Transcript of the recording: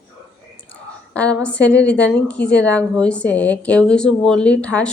আর আমার ছেলের ইদানিং কী যে রাগ হয়েছে, কেউ কিছু বললেই ঠাস।